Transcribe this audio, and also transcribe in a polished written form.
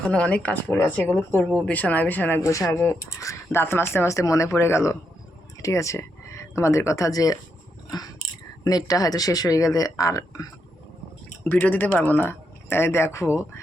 এখনও অনেক কাজ পড়ে আছে, এগুলো করবো, বিছানা বিছানা গোছাবো। দাঁত মাজতে মাজতে মনে পড়ে গেল, ঠিক আছে, তোমাদের কথা যে নেটটা হয়তো শেষ হয়ে গেলে আর ভিডিও দিতে পারবো না। তাই দেখো।